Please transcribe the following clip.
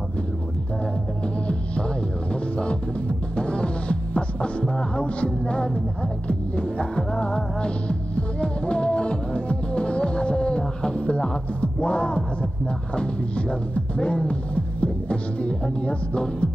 بالمونتاج، صاير نصها بالمونتاج. قصقصناها وشلنا منها كل الإحراج، حذفنا حرف العطف وحذفنا حرف الجر من أجل أن يصدر.